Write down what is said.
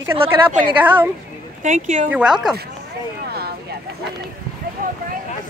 You can look it up when you go home. Thank you. You're welcome.